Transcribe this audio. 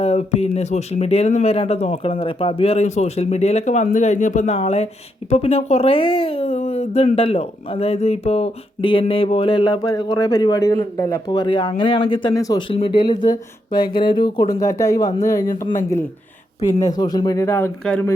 പിന്നെ സോഷ്യൽ മീഡിയയിലൊന്നും വരാണ്ട് നോക്കണം എന്ന് പറയും. അപ്പോൾ അഭി പറയും സോഷ്യൽ മീഡിയയിലൊക്കെ വന്നു കഴിഞ്ഞപ്പോൾ നാളെ ഇപ്പോൾ പിന്നെ കുറേ ഇതുണ്ടല്ലോ, അതായത് ഇപ്പോൾ DNA പോലെയുള്ള കുറേ പരിപാടികളുണ്ടല്ലോ. അപ്പോൾ പറയും അങ്ങനെയാണെങ്കിൽ തന്നെ സോഷ്യൽ മീഡിയയിൽ ഇത് ഭയങ്കര ഒരു കൊടുങ്കാറ്റായി വന്നു കഴിഞ്ഞിട്ടുണ്ടെങ്കിൽ പിന്നെ സോഷ്യൽ മീഡിയയുടെ ആൾക്കാരും.